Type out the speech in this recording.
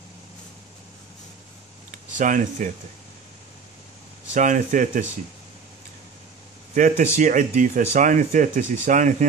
Sine ال theta، sine ال theta C، theta C عندي، ف sine ال theta C، sine 2.